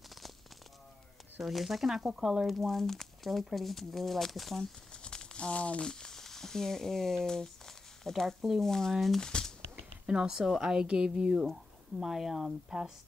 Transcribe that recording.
So here's like an aqua colored one. It's really pretty. I really like this one. Here is a dark blue one. And also I gave you my past